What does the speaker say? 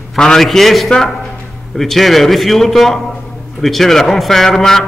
Fa una richiesta, riceve il rifiuto, riceve la conferma.